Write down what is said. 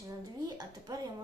На дві, а тепер я можу.